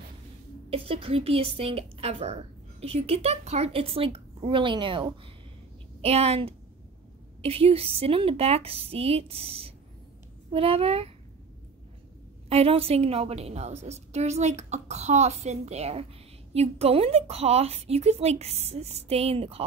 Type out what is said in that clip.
It's the creepiest thing ever. If you get that card, it's like really new. And if you sit on the back seats, whatever, I don't think nobody knows this. There's like a coffin there. You go in the coffin, you could like stay in the coffin.